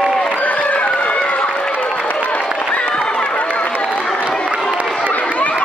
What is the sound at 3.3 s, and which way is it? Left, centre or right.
Run, left.